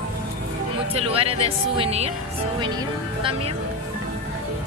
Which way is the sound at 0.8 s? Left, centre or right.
Centre.